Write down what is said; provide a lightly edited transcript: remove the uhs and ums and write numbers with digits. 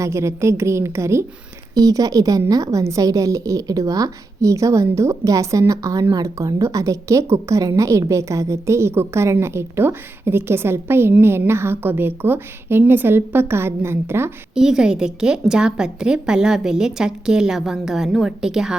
ಆಗಿರುತ್ತೆ ಗ್ರೀನ್ ಕರಿ. ಈಗ ಇದನ್ನು ಒಂದು ಸೈಡಲ್ಲಿ ಇಡುವ. ಈಗ ಒಂದು ಗ್ಯಾಸನ್ನು ಆನ್ ಮಾಡಿಕೊಂಡು ಅದಕ್ಕೆ ಕುಕ್ಕರನ್ನು ಇಡಬೇಕಾಗುತ್ತೆ. ಈ ಕುಕ್ಕರನ್ನು ಇಟ್ಟು ಇದಕ್ಕೆ ಸ್ವಲ್ಪ ಎಣ್ಣೆಯನ್ನು ಹಾಕೋಬೇಕು. ಎಣ್ಣೆ ಸ್ವಲ್ಪ ಕಾದ ನಂತರ ಈಗ ಇದಕ್ಕೆ ಜಾಪತ್ರೆ, ಪಲಾವ್ ಎಲೆ, ಚಕ್ಕೆ, ಲವಂಗವನ್ನು ಒಟ್ಟಿಗೆ.